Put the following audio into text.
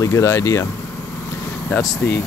Good idea. That's the